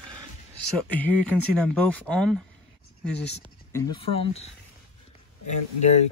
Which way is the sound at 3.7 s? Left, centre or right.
Centre.